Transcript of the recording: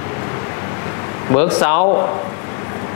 Bước 6.